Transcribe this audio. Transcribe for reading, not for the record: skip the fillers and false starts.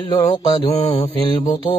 عقد في البطون.